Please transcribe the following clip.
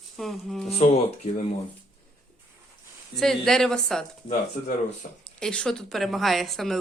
Солодкий лимон. Це дерево сад. Да, це дерево сад. І що тут перемагає саме?